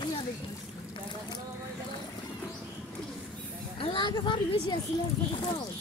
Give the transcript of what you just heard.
আল্লাহ আগে পারি বেশি আসছিল।